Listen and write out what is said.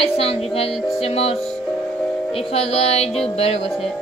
Sound because it's the most, because I do better with it.